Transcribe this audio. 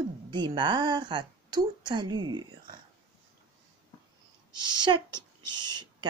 Démarre à toute allure. Chaque